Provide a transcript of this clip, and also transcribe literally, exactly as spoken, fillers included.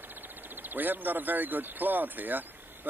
We haven't got a very good plant here, but